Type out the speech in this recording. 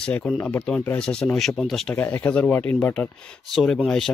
এখন বর্তমান প্রাইস আছে 950 টাকা। 1000 ওয়াট ইনভার্টার সোর এবং আইসা।